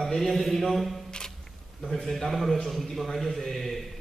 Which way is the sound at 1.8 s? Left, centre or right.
Centre.